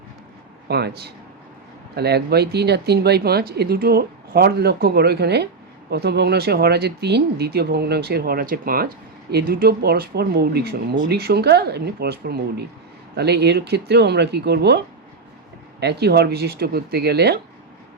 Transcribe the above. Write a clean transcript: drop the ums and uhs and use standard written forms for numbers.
5। তাহলে 1/3 আর 3/5, এ দুটো হর লক্ষ্য করো। এখানে প্রথম ভগ্নাংশের হর আছে 3, দ্বিতীয় ভগ্নাংশের হর আছে 5। এ দুটো পরস্পর মৌলিক সংখ্যা, মৌলিক সংখ্যা এমনি পরস্পর মৌলিক। তাহলে এর ক্ষেত্রেও আমরা কি করব? একই হর বিশিষ্ট করতে গেলে।